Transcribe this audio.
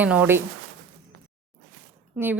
ನೋಡಿ. ನೀವು.